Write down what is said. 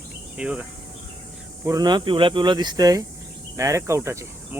हे बघा, पूर्ण पिवळा पिवळा दिसतंय, डायरेक्ट कवटाचे.